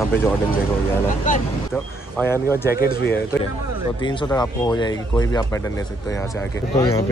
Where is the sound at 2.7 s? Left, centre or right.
Left.